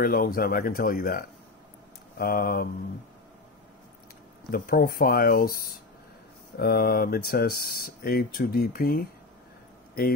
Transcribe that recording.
Long time, I can tell you that. The profiles, it says A2DP, A